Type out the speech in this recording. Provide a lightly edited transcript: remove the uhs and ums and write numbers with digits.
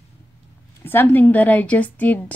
Something that I just did.